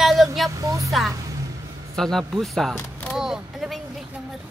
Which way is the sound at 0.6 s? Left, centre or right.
Right.